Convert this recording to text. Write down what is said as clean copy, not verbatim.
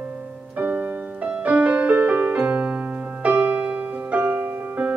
(no speech)